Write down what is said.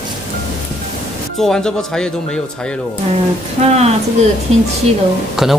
做完这波茶叶都没有茶叶喽。看这个天气喽。可能。